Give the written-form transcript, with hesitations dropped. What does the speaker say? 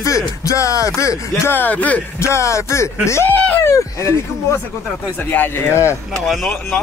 Jeff, Jeff, Jeff. Ainda bem que o moça contratou essa viagem aí. É. Não, a nós.